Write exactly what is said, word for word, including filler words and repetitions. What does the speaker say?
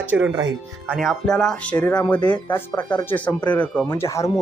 आचरण राहील आणि आपल्याला शरीरामध्ये त्याच प्रकारचे संप्रेरक म्हणजे हार्मोन.